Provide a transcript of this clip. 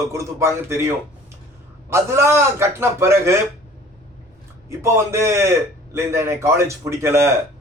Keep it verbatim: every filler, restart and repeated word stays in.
கொடுத்துருப்பாங்க தெரியும். அதெல்லாம் கட்டின பிறகு இப்போ வந்து இல்லை, இந்த எனக்கு காலேஜ் பிடிக்கல.